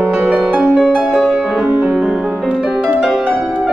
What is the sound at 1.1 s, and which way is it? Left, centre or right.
Music, centre.